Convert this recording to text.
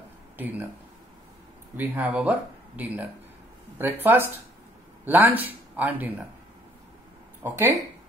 dinner. We have our dinner. Breakfast, lunch and dinner. Okay?